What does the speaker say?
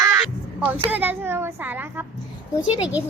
ผมชื่อดัชนสาระครับ หนูชื่อเด็กหญิง